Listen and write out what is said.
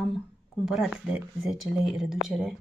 Am cumpărat de 10 lei reducere.